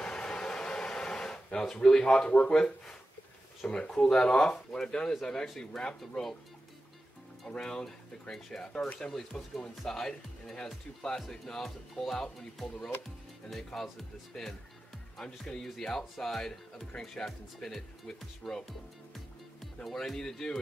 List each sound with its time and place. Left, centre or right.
0.0 s a sound: centre
3.6 s speech: left
3.9 s speech: centre
7.4 s speech: centre
14.3 s speech: centre